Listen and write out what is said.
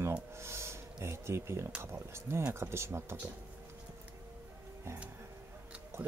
の、TPU のカバーをですね、買ってしまったと。これ